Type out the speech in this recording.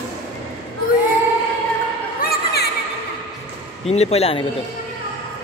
तिमीले पहिला हानेको त्यो।